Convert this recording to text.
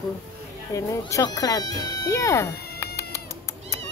Ini coklat. Ya.